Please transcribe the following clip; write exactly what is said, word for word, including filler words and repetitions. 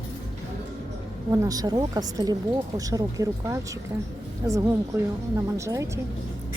Вона широка, в стилі бохо, широкі рукавчики з гумкою на манжеті.